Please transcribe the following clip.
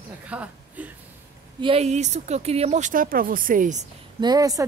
Pra cá. E é isso que eu queria mostrar para vocês, né? Essa